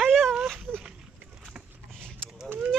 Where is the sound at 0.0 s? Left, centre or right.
Centre.